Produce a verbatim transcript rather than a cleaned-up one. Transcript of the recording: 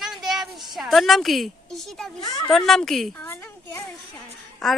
নাম দেয়া বিশ্বাস। তোর নাম কি? ঈশিতা বিশ্বাস। তোর নাম কি? আমার নাম কেয়া বিশ্বাস। আর।